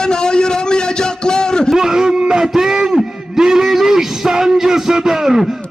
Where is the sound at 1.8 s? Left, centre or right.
Centre.